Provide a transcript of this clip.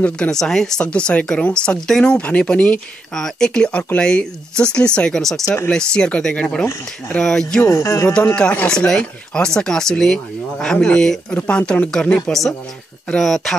अनुरोध गर्न चाहे, सक्दो सहयोग गरौँ, सक्दैनौँ भने पनि एकले अर्कोलाई जसले सहयोग गर्न सक्छ उसलाई सेयर गर्दै अगाडि बढौँ र यो रोदनका आँसुलाई हर्षका आँसुले हामीले रूपान्तरण गर्नै पर्छ। र थाहा।